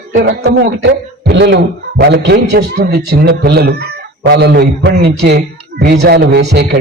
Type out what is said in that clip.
రక్తము ఒకటే. పిల్లలు వాళ్ళకేం చేస్తుంది? చిన్న పిల్లలు వాళ్ళలో ఇప్పటి నుంచే బీజాలు వేసే.